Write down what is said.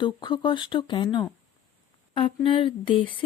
দুঃখ কষ্ট কেন? আপনার দেশে।